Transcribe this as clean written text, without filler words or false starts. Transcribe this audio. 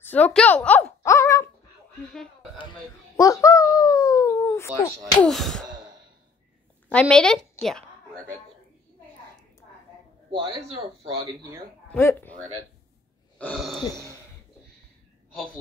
So go! Oh, all right. Woohoo! Flashlight. Oof. I made it? Yeah. Ribbit. Why is there a frog in here? What? Ribbit. Hopefully.